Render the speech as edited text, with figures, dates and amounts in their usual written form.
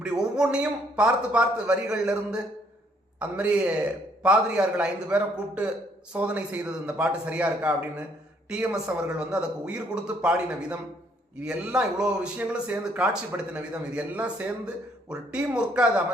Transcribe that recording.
இப்படி ஒவ்வொன்றையும் பார்த்து பார்த்து வரிகள்லேருந்து அந்த மாதிரி பாதிரியார்கள் 5 பேரை கூப்பிட்டு சோதனை செய்தது, இந்த பாட்டு சரியா இருக்கா அப்படின்னு டிஎம்எஸ் அவர்கள் வந்து அதுக்கு உயிர் கொடுத்து பாடின விதம், இது எல்லாம் இவ்வளோ விஷயங்களும் சேர்ந்து காட்சிப்படுத்தின விதம், இது எல்லாம் சேர்ந்து ஒரு டீம் ஒர்க்காக அதை.